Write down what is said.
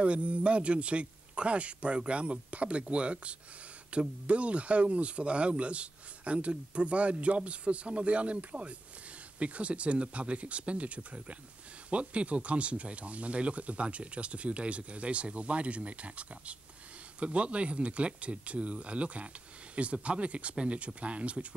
Emergency crash programme of public works to build homes for the homeless and to provide jobs for some of the unemployed? Because it's in the public expenditure programme. What people concentrate on when they look at the budget just a few days ago, they say, well, why did you make tax cuts? But what they have neglected to look at is the public expenditure plans which were